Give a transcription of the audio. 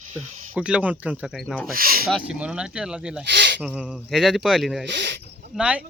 कुठल्या कोणतं काय नाव काय? काशी म्हणून आहे, त्याला दिलाय. ह्याच्या आधी पळाली ना गाडी? नाही.